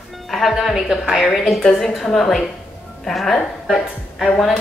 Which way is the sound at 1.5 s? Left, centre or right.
Centre.